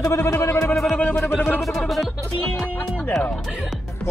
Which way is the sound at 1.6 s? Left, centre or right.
Centre.